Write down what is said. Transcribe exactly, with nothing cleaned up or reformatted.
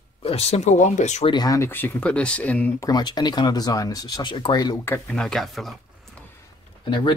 A simple one, but it's really handy because you can put this in pretty much any kind of design. This is such a great little gap, you know, gap filler, and they're really